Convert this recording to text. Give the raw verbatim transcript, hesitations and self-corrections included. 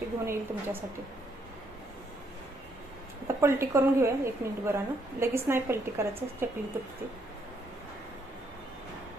घेऊन येईल तुमच्यासाठी. आता पलटी करून घेऊया एक मिनिट भरानं. लगेच नाही पलटी करायचं, चकली तुटते.